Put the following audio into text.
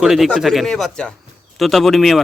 করে দেখতে থাকেন। মেয়ে বাচ্চা। তোতাপুরি মেয়ে।